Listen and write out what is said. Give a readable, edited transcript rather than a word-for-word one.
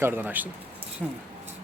Tekrardan açtım.